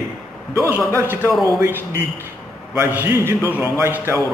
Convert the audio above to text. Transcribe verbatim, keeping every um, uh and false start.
Ndo zvanga zvichitaurawo vechidiki vazhinji, ndo zvavanga vachitaura.